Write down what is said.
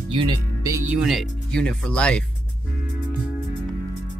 Unit, big unit, unit for life.